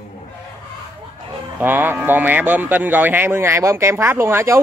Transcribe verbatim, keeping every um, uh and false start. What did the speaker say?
Đó, bò mẹ bơm tinh rồi, hai mươi ngày bơm kem Pháp luôn hả chú?